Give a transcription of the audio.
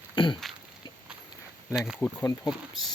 แหล่งขุดค้นพบ